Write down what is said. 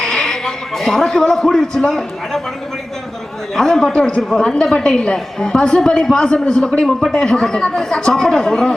சரக்கு விலை கூடிருச்சுல, அதான் பட்டை அடிச்சிருப்பாரு. அந்த பட்டை இல்ல, பசுபதி பாசம் என்று சொல்லக்கூடிய முப்பட்டையாக பட்டை. சப்பட்டா சொல்றேன்.